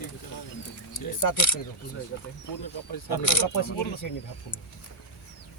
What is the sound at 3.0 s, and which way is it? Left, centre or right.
Speech, left.